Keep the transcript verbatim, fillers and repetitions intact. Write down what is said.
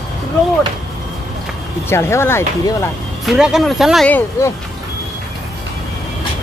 Road चढ़े वाला है, तीरे वाला है। सूर्या का चलना है। ए।